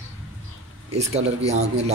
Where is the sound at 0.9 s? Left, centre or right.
Centre.